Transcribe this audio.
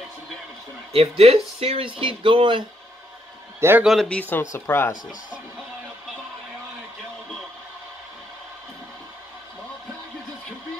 If this series keeps going, there are going to be some surprises.